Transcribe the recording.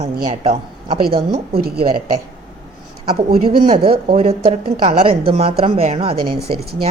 ഭംഗിയാട്ടോ. അപ്പോൾ ഇതൊന്ന് ഉരുകി വരട്ടെ. അപ്പോൾ ഉരുകുന്നത് ഓരോരുത്തർക്കും കളർ എന്തുമാത്രം വേണോ അതിനനുസരിച്ച്.